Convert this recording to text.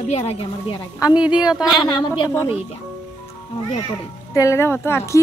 বিয়ার আগে, আমার বিয়ার আগে। আমি এদিকে তো না না, আমার বিয়ার পরে, এটা আমার বিয়ার পরে। তেলে দেখো তো আর কি।